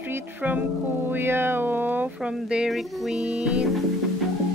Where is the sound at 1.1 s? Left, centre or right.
Centre.